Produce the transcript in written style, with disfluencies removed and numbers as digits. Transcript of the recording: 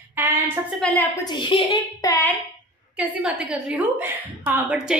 And सबसे पहले आपको चाहिए एक पैन। कैसी बातें कर रही हूँ, हाँ बट चाहिए।